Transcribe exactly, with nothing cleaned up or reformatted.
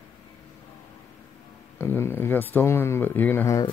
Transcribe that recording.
And then it got stolen, but you're gonna hire.